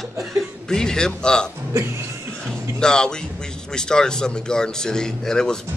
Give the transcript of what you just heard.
Beat him up. Nah, we started something in Garden City, and it was